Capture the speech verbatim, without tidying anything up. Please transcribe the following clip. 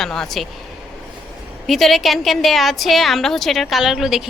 আছে, ভিতরে can can দেয়া আছে। আমরা হচ্ছে এটার কালারগুলো দেখি।